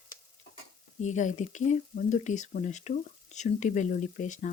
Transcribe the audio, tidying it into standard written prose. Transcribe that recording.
ಈಗ ಇದಕ್ಕೆ 1 ಟೀ ಸ್ಪೂನಷ್ಟು ಶುಂಠಿ ಬೆಳ್ಳುಳ್ಳಿ ಪೇಸ್ಟ್ನ.